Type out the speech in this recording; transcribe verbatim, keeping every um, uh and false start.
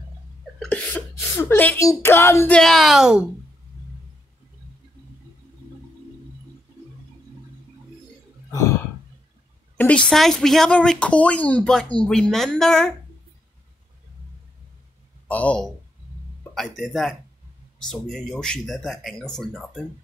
Let him calm down. And besides, we have a recording button, remember? Oh, I did that. So me and Yoshi did that anger for nothing?